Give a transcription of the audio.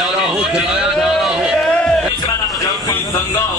रहा हो, जलाया जा रहा हो, जब भी दंगा।